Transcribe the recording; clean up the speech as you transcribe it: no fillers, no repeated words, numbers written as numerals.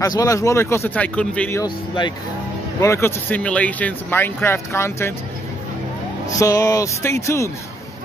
As well as Rollercoaster Tycoon videos, like roller coaster simulations, Minecraft content. So stay tuned.